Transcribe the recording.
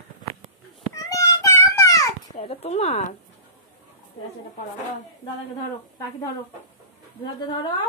এটা তোমার। ঠিক আছে, এটা পড়াবো। দাদাকে ধরো, রাখি ধরো, দু হাতে ধরো।